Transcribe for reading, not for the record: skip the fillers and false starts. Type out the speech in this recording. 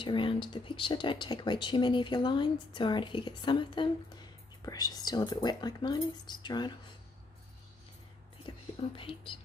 Around the picture, don't take away too many of your lines. It's alright if you get some of them. If your brush is still a bit wet like mine is, just dry it off. Pick up a bit more paint.